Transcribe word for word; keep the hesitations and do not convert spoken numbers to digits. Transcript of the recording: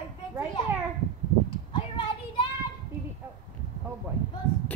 Right there. Are you ready, Dad? Evie, oh, oh boy.